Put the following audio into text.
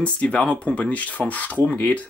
Die Wärmepumpe nicht vom Strom geht.